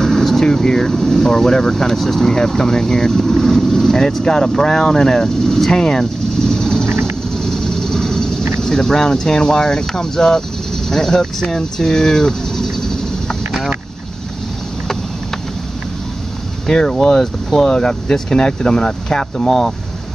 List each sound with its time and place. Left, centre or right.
0.0 s speech: centre
7.0 s a sound: centre
8.5 s speech: centre
10.9 s a sound: centre
16.6 s speech: centre
17.7 s speech: centre